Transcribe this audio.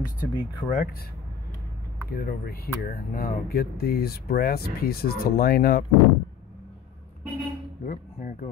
To be correct. Get it over here. Now get these brass pieces to line up. Oop, there it goes.